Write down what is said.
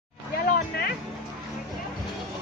อย่าหล่นนะ